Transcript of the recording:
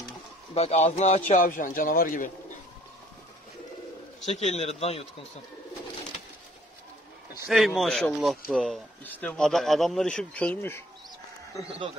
Bak ağzını açıyor abi şu an canavar gibi. Çek elini Rıdvan, yutkunsun. İşte Ey maşallah be. İşte bu be. Adamlar işi çözmüş.